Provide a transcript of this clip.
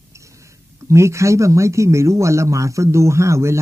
มีใครบ้างไหมที่ไม่รู้ว่าละหมาดฟัรดู5 เวลา